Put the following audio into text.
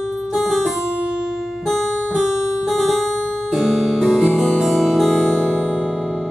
(no speech)